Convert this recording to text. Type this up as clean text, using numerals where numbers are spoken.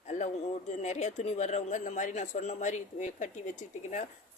நல்லா நிறையா துணி வர்றவங்க இந்த மாதிரி நான் சொன்ன மாதிரி கட்டி வச்சுக்கிட்டிங்கன்னா.